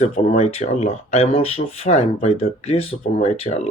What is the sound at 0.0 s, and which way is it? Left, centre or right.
Speech, left.